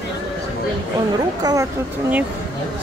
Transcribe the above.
Он рукола тут у них.